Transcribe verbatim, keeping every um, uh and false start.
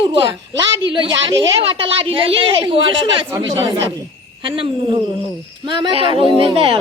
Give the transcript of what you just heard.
লাডি লই আদে হে ওয়াটা লাডি লই হে পোয়াটা। হ্যাঁ, নাম নূর। মামা। আর ওই মেয়েটা।